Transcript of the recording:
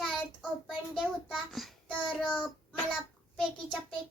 शाळेत open day होता, तर मला पैकीच्या पैकी.